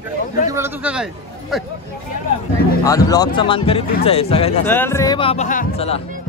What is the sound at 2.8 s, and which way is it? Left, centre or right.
Speech, centre.